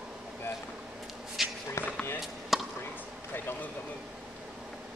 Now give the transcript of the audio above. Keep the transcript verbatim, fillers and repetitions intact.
Not bad. Freeze it in. Freeze. Okay, don't move, don't move.